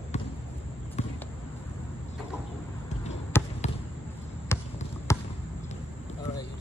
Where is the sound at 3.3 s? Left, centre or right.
Centre.